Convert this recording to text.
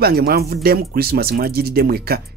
Bange mwanvuddemu Christmas, mwagiridde mwekka.